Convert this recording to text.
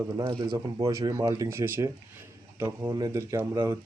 না। এদের যখন বয়স হবে মাল্টিং শেষে, তখন এদেরকে আমরা।